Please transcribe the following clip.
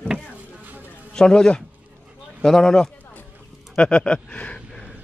上车去，两趟上车。